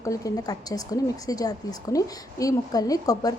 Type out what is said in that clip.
ముక్కల కింద కట్ చేసుకుని మిక్సీ జార్ తీసుకుని ఈ ముక్కల్ని కొబ్బరి.